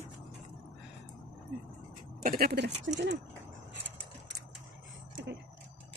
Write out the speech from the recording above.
Cuatro trapo de las. Saan ka na? Okay.